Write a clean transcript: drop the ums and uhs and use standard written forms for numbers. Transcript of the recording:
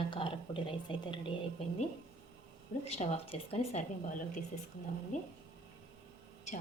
కారపొడి రైస్ అయితే రెడీ అయిపోయింది. ఇప్పుడు స్టవ్ ఆఫ్ చేసుకొని సర్వింగ్ బౌల్లో తీసేసుకుందామండి.